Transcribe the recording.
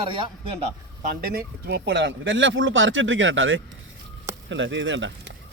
അറിയാം, ഇത് കണ്ട തണ്ടിന് ചുവപ്പ് കളറാണ്. ഇതെല്ലാം ഫുള്ള് പറിച്ചിട്ടിരിക്കണം കേട്ടോ. അതെ കണ്ട, ഇത് കണ്ട.